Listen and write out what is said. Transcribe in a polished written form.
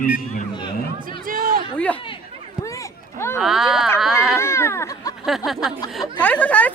집중. 올려. 아. 잘했어, 잘했어.